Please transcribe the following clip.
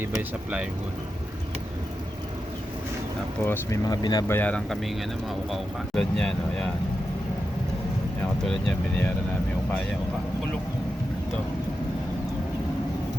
Matibay sa plywood. Tapos may mga binabayaran kaming ano, mga uka-uka. Tulad niya, no, ayan. Yan, katulad niya, binayaran namin ukaya, uka. Kulok. Ito.